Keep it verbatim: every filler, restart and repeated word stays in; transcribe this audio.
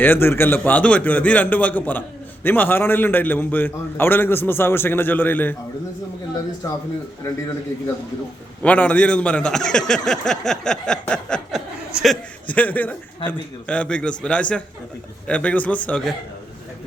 ഏ തീർക്കല്ലപ്പ, അത് പറ്റൂല. നീ രണ്ട് വാക്ക് പറ. നീ മഹാറാണിയിൽ ഉണ്ടായില്ലേ മുമ്പ്? അവിടെ എല്ലാം ക്രിസ്മസ് ആഘോഷം എങ്ങനെ ജ്വല്ലറിയില്? അവിടെ നിന്ന് വെച്ചാൽ നമുക്ക് എല്ലാവരും സ്റ്റാഫിന് രണ്ട് കിലോ കേക്ക് രാത്രി തരും. വേണ്ട വേണ്ട, നീ ഒന്നും പറയണ്ട. Happy Christmas Raja, happy Christmas. Okay.